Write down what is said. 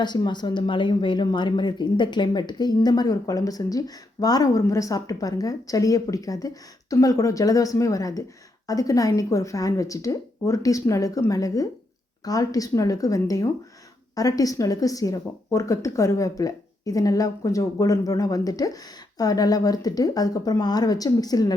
புரட்டாசி மாதம் வந்து மழையும் வெயிலும் மாறி மாறி இருக்குது. இந்த கிளைமேட்டுக்கு இந்த மாதிரி ஒரு குழம்பு செஞ்சு வாரம் ஒரு முறை சாப்பிட்டு பாருங்கள். சளியே பிடிக்காது, தும்மல் கூட ஜலதோஷமே வராது. அதுக்கு நான் இன்றைக்கி ஒரு ஃபேன் வச்சுட்டு 1 டீஸ்பூன் அளவுக்கு மிளகு, 1/4 டீஸ்பூன் அளவுக்கு வெந்தயம், 1/2 டீஸ்பூன் அளவுக்கு சீரகம், ஒரு கொத்து கருவேப்பிலை. இதை நல்லா கொஞ்சம் கோல்டன் ப்ரௌனாக வந்துட்டு நல்லா வறுத்துட்டு அதுக்கப்புறமா ஆற வச்சு மிக்சியில்.